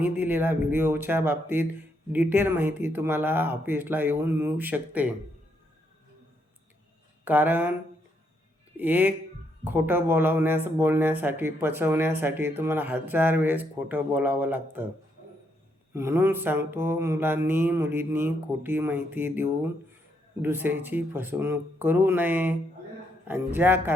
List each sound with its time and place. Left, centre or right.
0.0 s speech: centre
7.3 s speech: centre
8.8 s speech: centre
15.9 s speech: centre